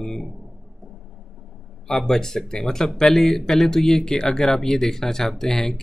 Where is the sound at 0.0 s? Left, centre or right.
Centre.